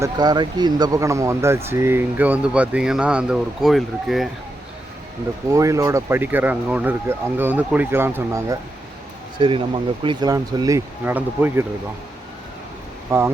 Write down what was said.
இந்த கரைக்கு இந்த பக்கம் நம்ம வந்தாச்சு. இங்கே வந்து பார்த்திங்கன்னா அந்த ஒரு கோயில் இருக்குது. இந்த கோயிலோட படிக்கிற அங்கே ஒன்று இருக்குது. அங்கே வந்து குளிக்கலாம்னு சொன்னாங்க. சரி, நம்ம அங்கே குளிக்கலாம்னு சொல்லி நடந்து போய்கிட்டு இருக்கோம்.